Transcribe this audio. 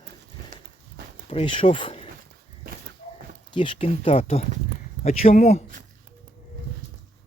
Прийшов Тішкін тато. А чому?